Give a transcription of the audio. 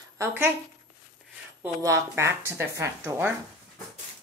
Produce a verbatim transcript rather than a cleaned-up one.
Okay, we'll walk back to the front door.